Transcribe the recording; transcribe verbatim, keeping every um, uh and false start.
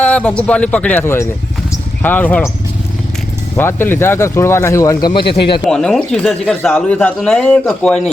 બગુપાની પકડ્યા છો એને. હારું હાલો, વાત તો લીધા વગર છોડવા નહીં હોય, ગમે તે થઈ જાય. મને હું ચીઝ શિખર ચાલુ થતું નહીં કે કોઈ નહીં.